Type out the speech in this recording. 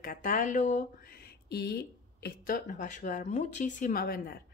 Catálogo, y esto nos va a ayudar muchísimo a vender.